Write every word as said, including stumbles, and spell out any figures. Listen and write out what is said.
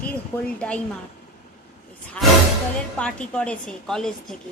Whole timer. এই সারা দলের party করেছে কলেজ থেকে।